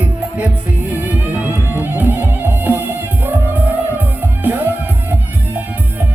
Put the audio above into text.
FC ทุกคน เชิญ